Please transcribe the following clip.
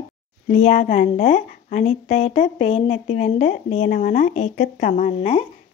ලියා ගන්න. අනිත් අයට පේන්නේ නැති වෙන්න ලියනවා නම් ඒකත් කමක් නෑ.